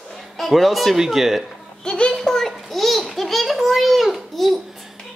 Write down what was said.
What else did we get? Did it for eat? Did it for him eat?